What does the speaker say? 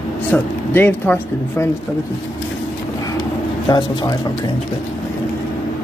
So, Dave Tarston, friends, I'm so sorry if I'm cringe, but.